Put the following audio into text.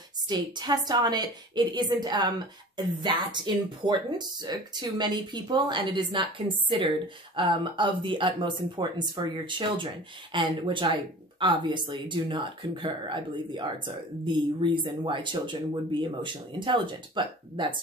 state test on it. It isn't that important to many people, and it is not considered of the utmost importance for your children, and which I obviously do not concur. I believe the arts are the reason why children would be emotionally intelligent, but that's